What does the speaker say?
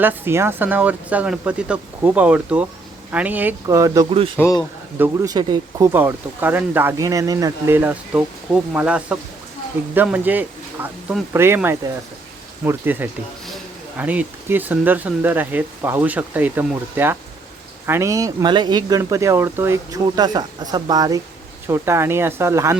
मला सिंहासनावरचा गणपती तर खूप आवडतो आणि एक दगडूशेठ. हो. दगडूशेठ एक खूप आवडतो, कारण दागिन्याने नटलेला असतो. खूप मला असं एकदम म्हणजे आतून प्रेम आहे त्या असं मूर्तीसाठी. आणि इतकी सुंदर सुंदर आहेत, पाहू शकता इथं मूर्त्या. आणि मला एक गणपती आवडतो, एक छोटासा असा बारीक छोटा आणि असा लहान.